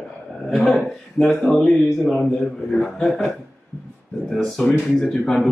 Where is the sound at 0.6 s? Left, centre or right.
Centre.